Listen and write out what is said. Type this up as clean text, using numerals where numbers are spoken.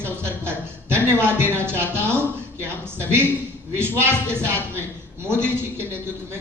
अवसर पर धन्यवाद देना चाहता हूं कि हम सभी विश्वास के साथ में मोदी जी के नेतृत्व में।